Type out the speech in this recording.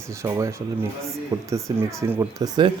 সবাই আসলে মিক্স করতেছে, মিক্সিং করতেছে।